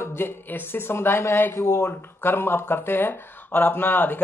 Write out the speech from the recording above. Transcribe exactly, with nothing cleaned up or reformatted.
S C समुदाय में है कि वो कर्म आप करते हैं और अपना अधिकार।